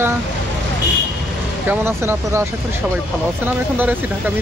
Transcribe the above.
কেমন আছেন আপনারা? আশা করি সবাই ভালো আছেন। আমি এখন দাঁড়িয়ে আছি ঢাকা।